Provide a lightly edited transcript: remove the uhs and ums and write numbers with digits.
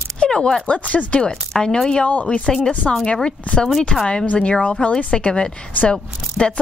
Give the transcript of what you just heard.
You know what? Let's just do it. I know y'all, we sing this song every so many times and you're all probably sick of it. So that's